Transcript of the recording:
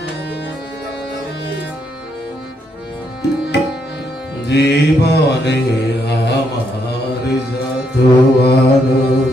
জীবনে আমার যত আলো।